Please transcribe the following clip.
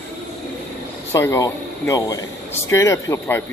So I go, no way. Straight up, he'll probably be.